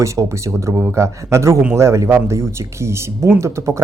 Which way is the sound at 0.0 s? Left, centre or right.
Right.